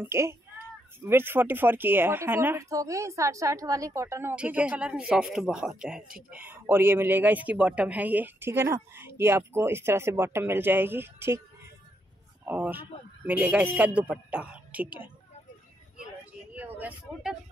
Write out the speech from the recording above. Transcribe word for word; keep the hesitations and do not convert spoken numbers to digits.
के width forty four की है, है ना? होगी साठ साठ वाली कॉटन होगी, ठीक है, कलर नहीं सॉफ्ट बहुत है, ठीक। और ये मिलेगा, इसकी बॉटम है ये, ठीक है ना, ये आपको इस तरह से बॉटम मिल जाएगी, ठीक। और मिलेगा इसका दुपट्टा, ठीक है। ये लो जी, ये हो गया सूट।